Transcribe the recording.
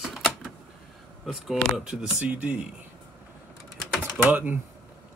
Let's go on up to the CD. Hit this button.